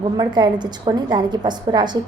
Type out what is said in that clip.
గుమ్మడికాయను తెచ్చుకొని దానికి పసుపు రాసి.